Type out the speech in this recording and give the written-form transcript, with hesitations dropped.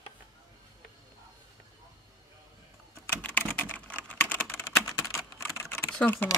Something